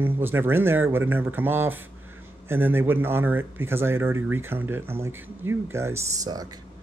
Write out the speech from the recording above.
Was never in there. It would have never come off. And then they wouldn't honor it because I had already reconed it. I'm like, you guys suck.